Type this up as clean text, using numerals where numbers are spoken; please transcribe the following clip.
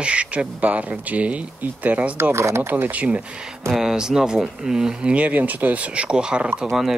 Jeszcze bardziej i teraz dobra, no to lecimy. Znowu, nie wiem, czy to jest szkło hartowane.